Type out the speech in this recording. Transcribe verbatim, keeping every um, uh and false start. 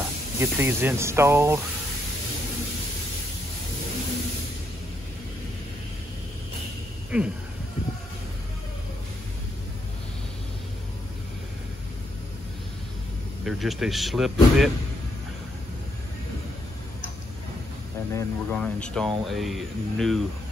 Get these installed. Mm. They're just a slip fit. And then we're gonna install a new